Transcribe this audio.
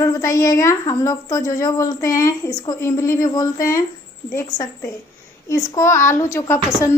बताइएगा। हम लोग तो जोजो बोलते हैं, इसको इमली भी बोलते हैं। देख सकते हैं इसको आलू चोखा पसंद।